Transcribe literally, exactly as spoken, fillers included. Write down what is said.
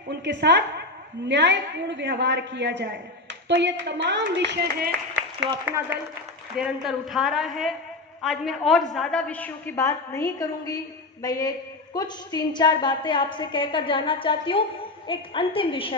उनके साथ न्यायपूर्ण व्यवहार किया जाए। तो ये तमाम विषय हैं जो अपना दल निरंतर उठा रहा है। आज मैं और ज़्यादा विषयों की बात नहीं करूंगी, मैं ये कुछ तीन चार बातें आपसे कहकर जाना चाहती हूँ। एक अंतिम विषय।